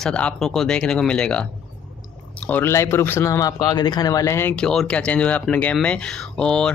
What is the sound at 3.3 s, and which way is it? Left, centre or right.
Speech, left.